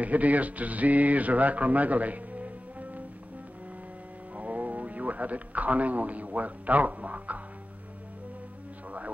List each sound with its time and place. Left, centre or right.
0.0 s speech: right
4.4 s a man's voice: right